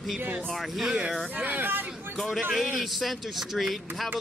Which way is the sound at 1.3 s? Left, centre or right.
Right.